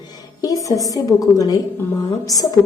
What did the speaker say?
ഈ സസ്യഭുക്കുകളെ മാംസഭുക്കുകളായി.